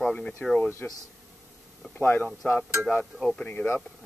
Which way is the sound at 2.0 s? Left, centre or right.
Left.